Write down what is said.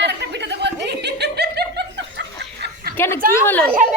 কেন, কি হলো?